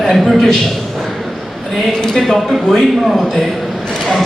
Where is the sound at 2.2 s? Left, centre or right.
Centre.